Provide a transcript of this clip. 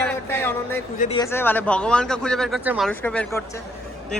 অনন্যায় খুঁজে দিয়েছে, মানে ভগবানকে খুঁজে বের করছে, মানুষকে বের করছে। তো।